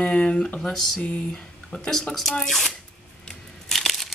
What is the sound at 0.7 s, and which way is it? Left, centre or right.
Speech, centre.